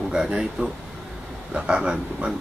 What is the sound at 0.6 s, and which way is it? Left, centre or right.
Speech, right.